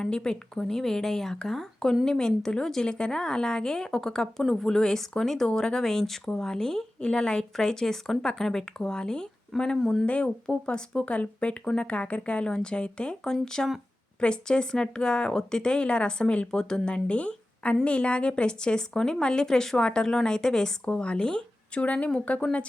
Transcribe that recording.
అండి పెట్టుకొని వేడయ్యాక కొన్ని మెంతులు, జీలకర్ర, అలాగే ఒక కప్పు నువ్వులు వేసుకొని దోరగా వేయించుకోవాలి. ఇలా లైట్ ఫ్రై చేసుకొని పక్కన పెట్టుకోవాలి. మనం ముందే ఉప్పు పసుపు కలిపి పెట్టుకున్న కాకరకాయలోంచి అయితే కొంచెం ప్రెస్ చేసినట్టుగా ఒత్తితే ఇలా రసం వెళ్ళిపోతుందండి. అన్నీ ఇలాగే ప్రెస్ చేసుకొని మళ్ళీ ఫ్రెష్ వాటర్లోనైతే వేసుకోవాలి. చూడండి, ముక్కకున్న.